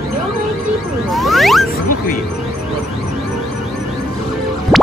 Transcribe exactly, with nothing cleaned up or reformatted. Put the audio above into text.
すごくいいよ。